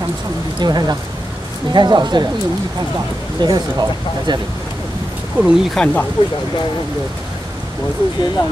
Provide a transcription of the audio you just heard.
你有没有看到？你看一下我这里，不容易看到。这颗石头在这里，不容易看到。不想再弄的，我是先让。